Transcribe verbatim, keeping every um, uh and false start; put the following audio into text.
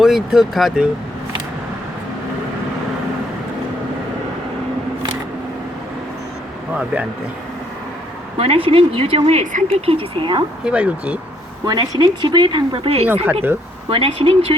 포인트 카드. 어, 왜 안 돼? 원하시는 유종을 선택해 주세요. 휘발유지. 원하시는 지불 방법을 선택. 신용카드. 원하시는 주.